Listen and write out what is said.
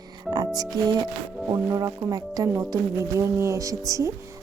আজকে অন্যরকম একটা নতুন ভিডিও নিয়ে এসেছি।